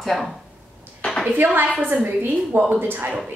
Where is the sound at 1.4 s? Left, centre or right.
Right.